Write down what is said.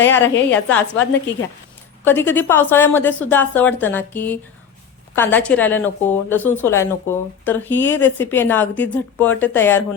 तयार आहे. याचा आस्वाद नक्की घ्या. कधी कधी पावसाळ्यामध्ये सुद्धा असं वाटतं ना की कांदा चिरायला नको, लसूण सोलायला नको, तर ही रेसिपी आहे ना अगदी झटपट तयार होणार.